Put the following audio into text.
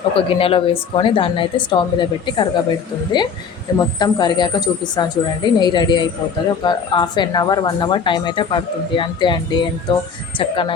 ఒక గిన్నెలో వేసుకొని దాన్ని అయితే స్టవ్ మీద పెట్టి కరగబెడుతుంది. మొత్తం కరిగాక చూపిస్తాను చూడండి, నెయ్యి రెడీ అయిపోతుంది. ఒక half an hour 1 hour time అయితే పడుతుంది అంతే అండి. ఎంతో చక్కన.